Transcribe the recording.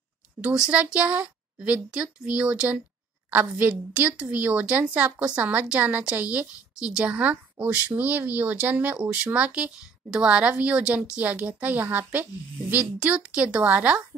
दूसरा क्या है? विद्युत वियोजन। अब विद्युत वियोजन से आपको समझ जाना चाहिए कि जहां ऊष्मीय वियोजन में ऊष्मा के द्वारा वियोजन किया गया था, यहाँ पे विद्युत के द्वारा।